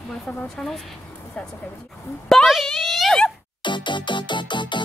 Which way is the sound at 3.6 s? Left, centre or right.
Left.